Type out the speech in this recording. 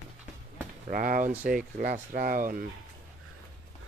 Round 6, last round.